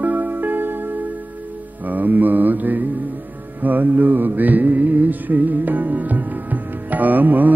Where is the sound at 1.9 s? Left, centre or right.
Right.